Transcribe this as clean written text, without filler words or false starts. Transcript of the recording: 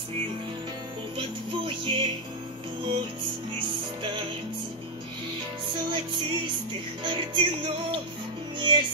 Оба двое плоть и стать, золотистых орденов не.